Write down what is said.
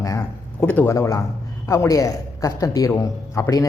கொடுத்து உதவலாம், அவங்களுடைய கஷ்டம் தீரும் அப்படின்னு.